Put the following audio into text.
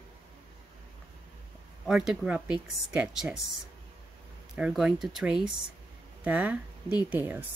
Orthographic sketches. You're going to trace the details.